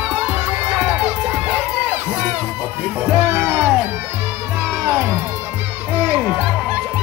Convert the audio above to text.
10, 9, 8.